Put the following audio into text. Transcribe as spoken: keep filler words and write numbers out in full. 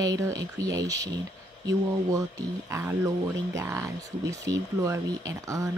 Creator and creation, you are worthy, our Lord and God, to receive glory and honor.